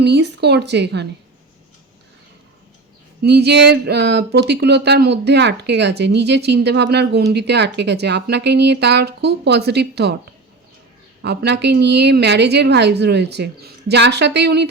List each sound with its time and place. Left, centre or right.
0.0 s speech: right
3.2 s speech: right
11.2 s speech: right